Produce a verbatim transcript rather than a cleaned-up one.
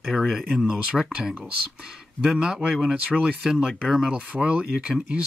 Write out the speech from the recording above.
area in those rectangles. Then that way, when it's really thin like bare metal foil, you can easily